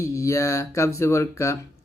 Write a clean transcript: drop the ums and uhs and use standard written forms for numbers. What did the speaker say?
ইয়া, calf জবর কা।